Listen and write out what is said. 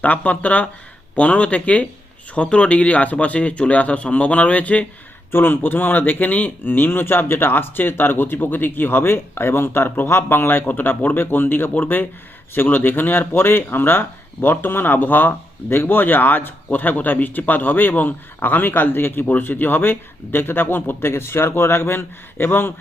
তাপমাত্রা 15 থেকে 17 ডিগ্রি আশেপাশে চলে আসার সম্ভাবনা রয়েছে। চলুন প্রথমে আমরা দেখে নিই নিম্নচাপ যেটা আসছে তার গতি প্রকৃতি কী হবে এবং তার প্রভাব বাংলায় কতটা পড়বে, কোন দিকে পড়বে, সেগুলো দেখে নেওয়ার পরে আমরা বর্তমান আবহাওয়া দেখব যে আজ কোথায় কোথায় বৃষ্টিপাত হবে এবং আগামীকাল থেকে কী পরিস্থিতি হবে। দেখতে থাকুন, প্রত্যেকে শেয়ার করে রাখবেন এবং